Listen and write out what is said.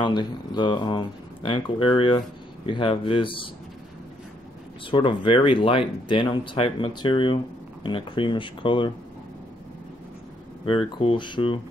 On the ankle area, you have this sort of very light denim type material in a creamish color. Very cool shoe.